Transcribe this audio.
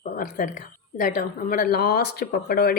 വറുത്തെടുക്കാം. ഇതാട്ടോ നമ്മുടെ ലാസ്റ്റ് പപ്പടവടി.